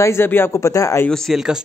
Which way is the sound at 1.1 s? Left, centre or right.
Centre.